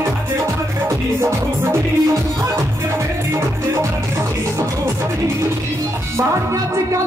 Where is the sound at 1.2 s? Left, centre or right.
Right.